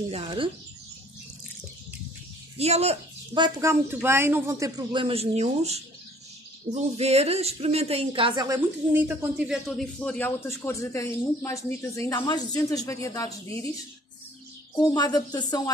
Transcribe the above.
Molhar. E ela vai pegar muito bem, não vão ter problemas nenhuns. Vão ver, experimentem em casa. Ela é muito bonita quando estiver toda em flor e há outras cores até muito mais bonitas ainda. Há mais de 200 variedades de íris, com uma adaptação.